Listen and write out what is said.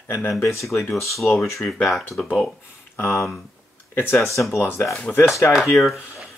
and then basically do a slow retrieve back to the boat. It's as simple as that. With this guy here,